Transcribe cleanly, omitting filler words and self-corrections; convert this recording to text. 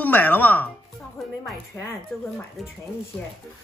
不买了吗？上回没买全，这回买的全一些。